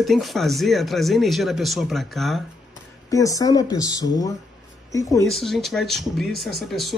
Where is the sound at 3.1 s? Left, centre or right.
Centre.